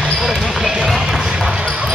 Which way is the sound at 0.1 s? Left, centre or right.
Centre.